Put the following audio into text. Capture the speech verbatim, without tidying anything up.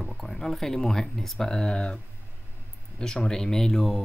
بکنین. حالا خیلی مهم نیست، یه شماره ایمیل و.